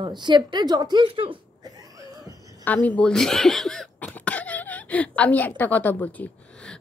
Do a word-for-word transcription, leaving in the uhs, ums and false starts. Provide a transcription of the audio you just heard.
শেপটা যথেষ্ট। আমি বলছি, আমি একটা কথা বলছি।